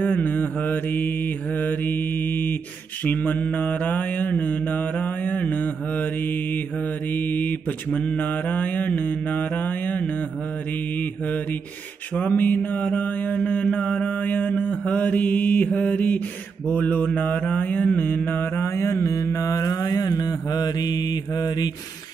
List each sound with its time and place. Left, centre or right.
0.1 s mantra: left
7.2 s mantra: left
12.2 s mantra: left